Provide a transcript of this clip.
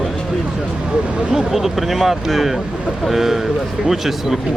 Ну, буду приймати участь в.